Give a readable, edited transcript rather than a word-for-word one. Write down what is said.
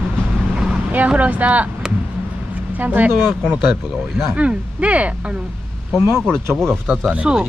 エアフローした。ちゃんと。本当はこのタイプが多いな。うん。で、ほんまはこれチョボが2つあんねんけど、